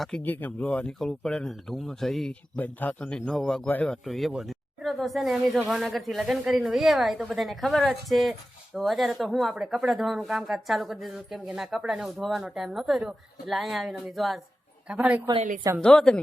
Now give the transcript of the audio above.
થાકી ગઈ કેમ જોવા નીકળવું પડે ને, ધુમ્મસ એ બંધ થતો નહીં. 9 વાગવા આવ્યા તો એવો ને. મિત્રો, તો છે ને અમે જો ભાવનગરથી લગ્ન કરીને વહી આવ્યા એ તો બધાને ખબર જ છે. તો અત્યારે તો હું આપણે કપડાં ધોવાનું કામકાજ ચાલુ કરી દીધું, કેમ કે ના કપડાને એવું ધોવાનો ટાઈમ નહોતો રહ્યો. એટલે અહીંયા આવીને અમે જો આજ ખભાળી ખોલેલી છે, આમ જોવો તમે.